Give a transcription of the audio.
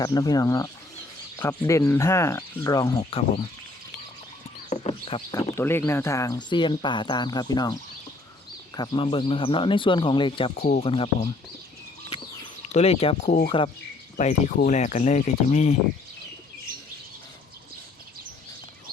ดนะพี่น้องเนาะ ครับเด่น5รอง6ครับผม ครับกับตัวเลขแนวทางเซียนป่าตาลครับพี่น้อง ครับมาเบิ่งนะครับเนาะในส่วนของเลขจับคู่กันครับผม ตัวเลขจับคู่ครับไปที่คู่แรกกันเลยก็จะมี